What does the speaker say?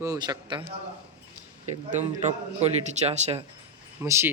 बघू शकता, एकदम टॉप क्वालिटीच्या अशा म्हशी.